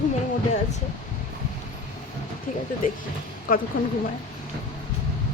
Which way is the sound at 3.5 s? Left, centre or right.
Left.